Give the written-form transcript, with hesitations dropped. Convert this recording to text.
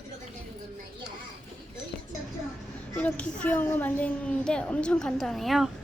이렇게 귀여운 거 만드는데 엄청 간단해요.